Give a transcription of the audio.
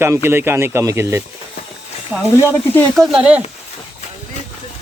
काम केलंय का अनेक कामं केलेले आहेत? चांगली आता किती एकच ना रे.